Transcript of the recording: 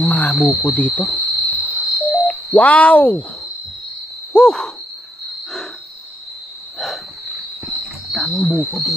Mga buko dito. Wow! Woo! Daming buko dito.